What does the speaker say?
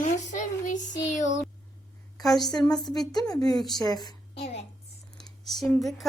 Mısır pişiyor. Karıştırması bitti mi büyük şef? Evet. Şimdi.